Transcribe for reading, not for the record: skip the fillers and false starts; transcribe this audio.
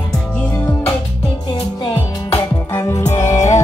You make me feel things that I never.